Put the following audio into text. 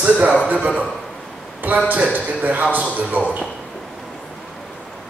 Cedar of Lebanon, planted in the house of the Lord.